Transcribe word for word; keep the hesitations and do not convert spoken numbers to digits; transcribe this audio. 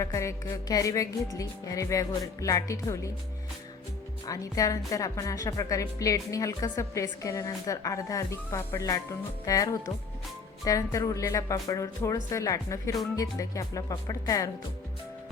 प्रकारे एक carry bag घेतली, कॅरी बॅगवर लाटी ठेवली आणि त्यानंतर आपण अशा प्रकारे प्लेटने हलकंसं प्रेस केल्यानंतर अर्धा अर्धी पापड लाटून तयार होतो. त्यानंतर उरलेल्या पापडवर थोडंसं लाटणं फिरवून घेतलं की आपला पापड तयार होतो.